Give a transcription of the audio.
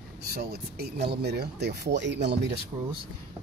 So it's 8 millimeter. They are 4 8 millimeter screws.